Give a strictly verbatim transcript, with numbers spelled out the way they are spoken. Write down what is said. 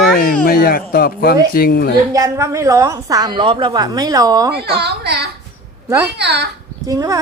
ยไม่อยากตอบความจริงเลย ยืนยันว่าไม่ร้องสามรอบแล้วว่าไม่ร้อง ไม่ร้องเหรอ เหรอ จริงเหรอ จริงหรือเปล่า?